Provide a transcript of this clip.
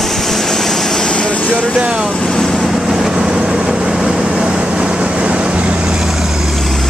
Gotta shut her down.